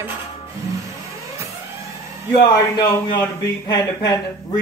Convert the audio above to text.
You already know we on the beat, Panda Panda.